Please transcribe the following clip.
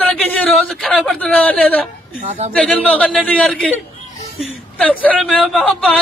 ఈ రోజు కనపడుతున్నా లేదా జగన్మోహన్ రెడ్డి గారికి తక్షణమే మా.